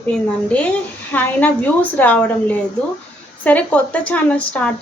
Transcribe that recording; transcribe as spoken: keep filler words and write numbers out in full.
అయిపోయిందండి, అయినా వ్యూస్ రావడం లేదు. సరే, కొత్త ఛానల్ స్టార్ట్.